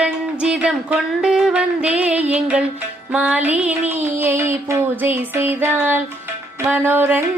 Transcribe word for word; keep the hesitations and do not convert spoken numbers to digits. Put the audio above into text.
ரஞ்சிதம் கொண்டு வந்தே எங்கள் மாலினியை பூஜை செய்தால். மனோரஞ்.